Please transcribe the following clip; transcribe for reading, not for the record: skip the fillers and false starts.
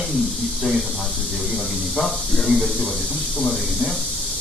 입장에서 봤을 때 여기가 각이니까 여기 몇 도가 돼? 30도가 되겠네요.